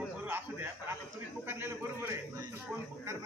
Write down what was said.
बरोबर असू द्या, पण आता तुम्ही पुकारलेलं बरोबर आहे, तर कोण पुकारणार?